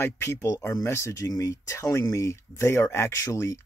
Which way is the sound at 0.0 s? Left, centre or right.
Left.